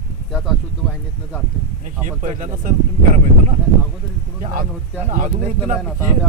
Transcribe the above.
त्याच अशुद्ध वाहिनीतनं जाते. नाही, हे पहिल्यांदा सर तुम्ही करायला पाहिजे ना. नाही, अगोदर इकडून हे लाईन होती, त्या अगोदर होती ना, लाईन आता आम्ही.